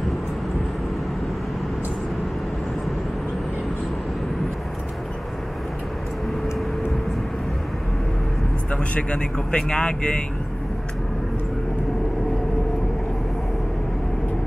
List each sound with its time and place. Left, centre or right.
8.7 s speech: left